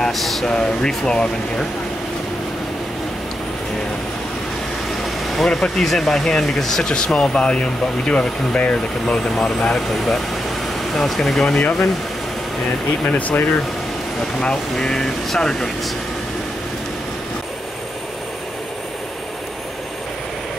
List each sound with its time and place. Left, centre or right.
0.1 s speech: centre
5.0 s speech: centre
7.2 s speech: centre
9.0 s speech: centre
13.0 s speech: left
14.8 s speech: centre